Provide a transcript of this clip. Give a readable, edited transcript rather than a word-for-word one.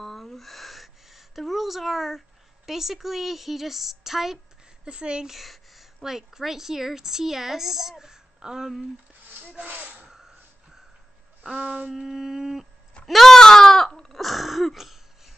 The rules are basically he just type the thing like right here, TS. No!